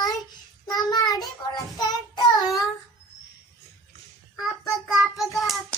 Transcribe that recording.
നമ്മ അടിപൊളി കേട്ടോ. അപ്പ.